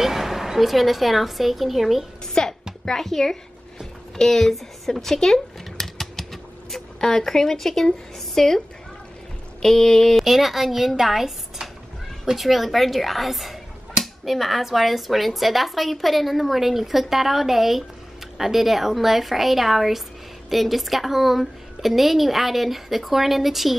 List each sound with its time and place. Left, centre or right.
0.0 s speech: centre
2.4 s a woman's voice: centre
5.0 s typewriter: centre
8.4 s a child's voice: centre
10.1 s speech: centre
12.4 s speech: centre